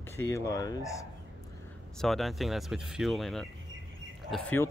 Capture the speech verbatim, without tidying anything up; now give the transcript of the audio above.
Kilos. So I don't think that's with fuel in it. The fuel